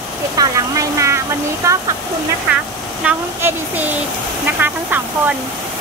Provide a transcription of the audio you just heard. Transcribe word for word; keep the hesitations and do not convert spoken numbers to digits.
ติดต่อหลังไมค์มา วันนี้ก็ขอบคุณนะคะ น้อง เอ ดี ซี นะคะ ทั้งสองคน